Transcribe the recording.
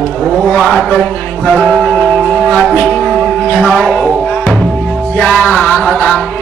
Của Trung Hưng Thịnh Hậu gia tăng.